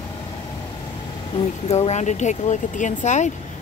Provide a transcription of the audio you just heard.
And we can go around and take a look at the inside.